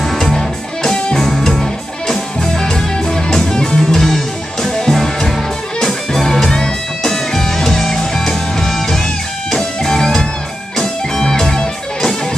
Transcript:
(no speech)